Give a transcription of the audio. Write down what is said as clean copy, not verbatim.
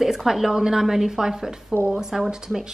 It's quite long and I'm only 5'4", so I wanted to make